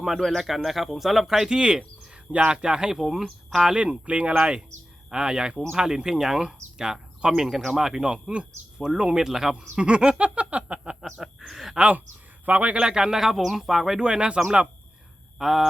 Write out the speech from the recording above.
มาด้วยแล้วกันนะครับผมสำหรับใครที่อยากจะให้ผมพาเล่นเพลงอะไร อยากให้ผมพาเล่นเพลงหยังกะคอมเมนต์กันเข้ามาพี่น้องฝนลงเม็ดเหรอครับ เอาฝากไว้กันแล้วกันนะครับผมฝากไว้ด้วยนะสำหรับ